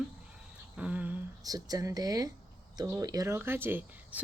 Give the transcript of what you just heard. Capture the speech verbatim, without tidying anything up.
음, 숫자인데 또 여러 가지.